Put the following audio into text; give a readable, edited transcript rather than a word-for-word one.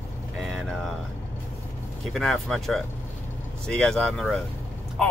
And keep an eye out for my truck. See you guys out on the road.